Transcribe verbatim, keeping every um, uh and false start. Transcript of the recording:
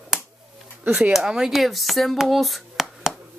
So yeah, I'm gonna give symbols.